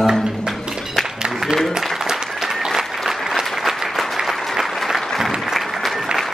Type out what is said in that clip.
He's here.